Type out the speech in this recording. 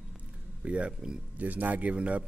But yeah, and just not giving up.